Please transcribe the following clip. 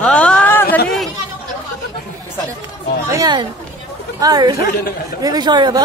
Ah, galing! Ayan. R. Divisoria ba?